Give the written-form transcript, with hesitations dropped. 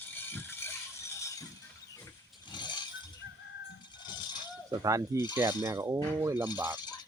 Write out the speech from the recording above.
สถานที่แคบแน่ก็โอ้ยลำบาก